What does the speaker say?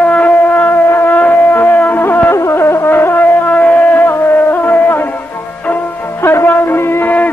هەر.